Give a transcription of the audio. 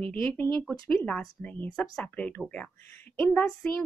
नहीं है, कुछ भी लास्ट नहीं है, सब सेपरेट हो गया। In the same.